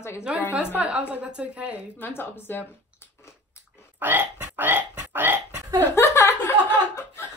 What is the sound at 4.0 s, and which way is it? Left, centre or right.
Hiccup, right.